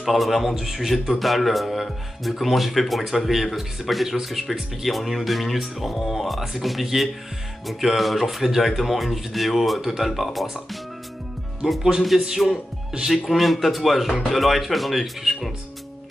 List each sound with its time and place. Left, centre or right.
0.0 s a man's voice: centre
11.6 s a man's voice: centre
13.3 s a man's voice: centre